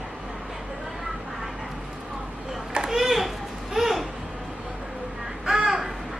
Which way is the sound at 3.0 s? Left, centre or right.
Centre.